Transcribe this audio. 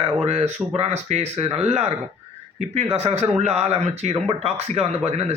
ஒரு சூப்பரான ஸ்பேஸு நல்லாயிருக்கும். இப்பயும் கசகசன்னு உள்ள ஆள் அமைச்சு ரொம்ப டாக்ஸிக்காக வந்து பார்த்திங்கன்னா இந்த.